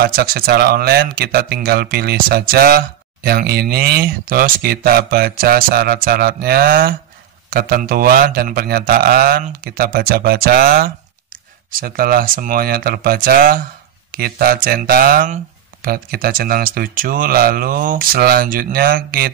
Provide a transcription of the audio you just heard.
pajak secara online, kita tinggal pilih saja yang ini, terus kita baca syarat-syaratnya, ketentuan dan pernyataan, kita baca-baca. Setelah semuanya terbaca, kita centang setuju, lalu selanjutnya.